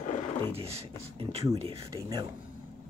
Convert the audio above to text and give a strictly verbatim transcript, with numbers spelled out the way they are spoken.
They just, it's intuitive. They know.